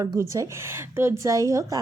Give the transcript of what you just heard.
গুছাই। তো যাই হোক।